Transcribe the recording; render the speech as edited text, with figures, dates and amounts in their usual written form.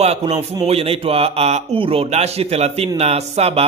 Kuna mfumo mmoja unaitwa Uro -37.